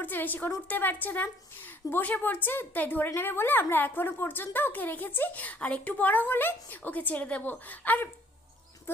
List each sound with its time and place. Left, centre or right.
0.0 s a woman's voice: left